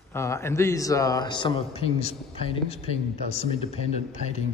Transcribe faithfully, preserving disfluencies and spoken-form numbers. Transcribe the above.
Uh, and these are some of Ping's paintings. Ping does some independent painting.